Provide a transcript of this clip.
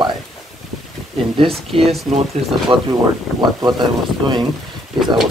In this case, notice that what I was doing is I was